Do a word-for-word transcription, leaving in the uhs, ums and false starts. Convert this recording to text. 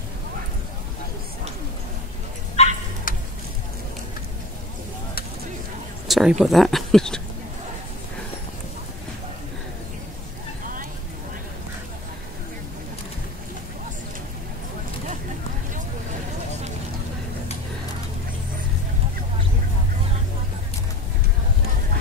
Sorry about that.